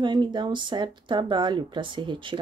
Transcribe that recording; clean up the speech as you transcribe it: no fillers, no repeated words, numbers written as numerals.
Vai me dar um certo trabalho para ser retirado.